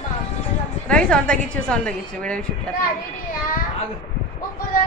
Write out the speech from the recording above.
Ravi, sound తగ్గించు, sound తగ్గించు, video shoot చేస్తాను.